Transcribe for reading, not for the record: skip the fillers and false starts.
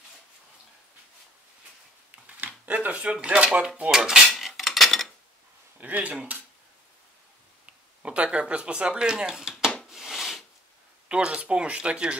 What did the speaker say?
Это все для подпорок. Видим вот такое приспособление. Тоже с помощью таких же